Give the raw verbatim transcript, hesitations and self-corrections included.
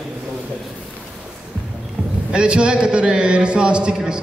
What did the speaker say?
Это человек, который рисовал стикеры.